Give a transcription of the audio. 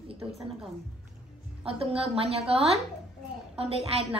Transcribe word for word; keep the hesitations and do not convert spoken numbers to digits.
ពីទូចសិនណាកូនអូនទុំងើបមិញហ៎កូនអូនដេកអែត។